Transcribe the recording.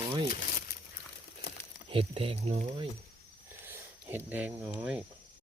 อย เห็ดแดงน้อย เห็ดแดงน้อย